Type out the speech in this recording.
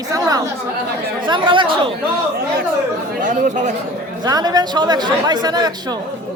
চামড়াও চামড়াও 100, যা নেবেন সব 100, পয়সা না 100।